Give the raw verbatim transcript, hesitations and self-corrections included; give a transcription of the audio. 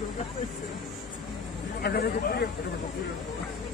I gotta go put it. I gotta go put it.